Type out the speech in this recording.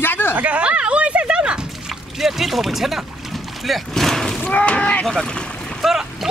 हां ओ ऐसे जाउ ना। ले टीत होबै छै ना ले तोरा।